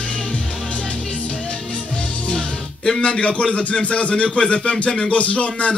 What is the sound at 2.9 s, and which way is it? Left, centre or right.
Speech, left.